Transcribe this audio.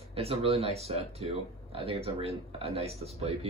It's a really nice set too. I think it's a nice display piece.